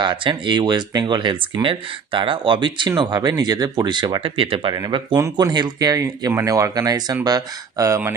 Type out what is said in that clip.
আছেন এই West Bengal health স্কিমের, তারা অবিচ্ছিন্নভাবে নিজেদের পরিষেবাটা পেতে পারেন। এবার কোন কোন হেলথ কেয়ার মানে অর্গানাইজেশন বা মানে।